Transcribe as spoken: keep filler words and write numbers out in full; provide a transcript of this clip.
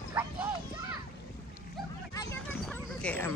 Okay, I'm